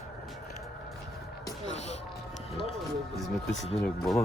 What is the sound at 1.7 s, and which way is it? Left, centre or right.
Basketball bounce, left.